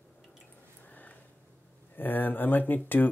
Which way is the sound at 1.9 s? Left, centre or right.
Left.